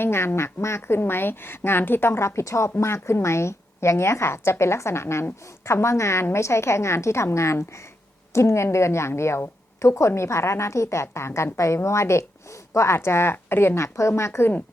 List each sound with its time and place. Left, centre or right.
0.0 s speech: left
13.7 s speech: left